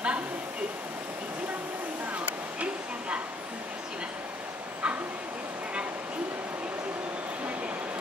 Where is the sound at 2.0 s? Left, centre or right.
Right.